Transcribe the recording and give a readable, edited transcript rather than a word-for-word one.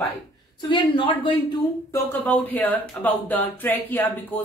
So we are not going to talk about here about the trachea because